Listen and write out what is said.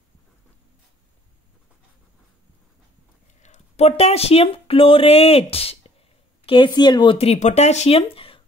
Potassium chlorate, KClO3, potassium